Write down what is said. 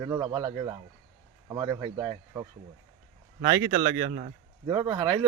যেন যাবা লাগে যাও, আমারে পাইবায় সব সময়। নাই কিতার লাগি আপনার? যেন তো হারাইলো।